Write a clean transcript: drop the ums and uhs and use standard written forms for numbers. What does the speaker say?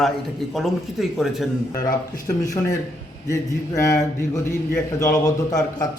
এটাকে কলঙ্কিতই করেছেন। রামকৃষ্ণ মিশনের যে দীর্ঘদিন যে একটা জলাবদ্ধতার কাজ।